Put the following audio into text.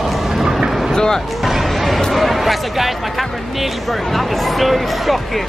It's all right. Right, so guys, my camera nearly broke. That was so shocking.